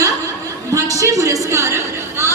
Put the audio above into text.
ഭക്ഷ്യ പുരസ്കാരം.